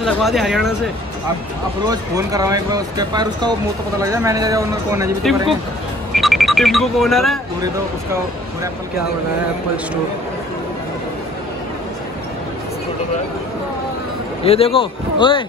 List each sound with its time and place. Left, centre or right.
0.0 s speech: centre
1.9 s speech: centre
6.1 s speech: centre
14.4 s a man's voice: left